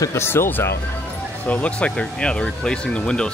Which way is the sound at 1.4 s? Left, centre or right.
Centre.